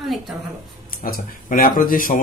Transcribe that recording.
অনেকটা ভালো। আচ্ছা, মানে আপনার যে